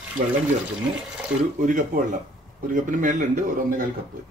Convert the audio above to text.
വെള്ളം ചേർക്കുന്നു. ഒരു കപ്പ് വെള്ളം, ഒരു കപ്പിന് മേളിലുണ്ട്, ഒരു 1.25 കപ്പ്.